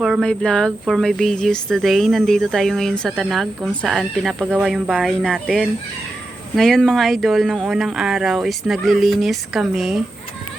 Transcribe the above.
For my vlog, for my videos today, nandito tayo ngayon sa Tanag kung saan pinapagawa yung bahay natin. Ngayon mga idol, nung unang araw is naglilinis kami.